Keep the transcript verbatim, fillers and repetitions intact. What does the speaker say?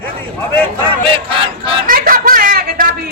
হবে খান খান। এই দফা এক দাবি।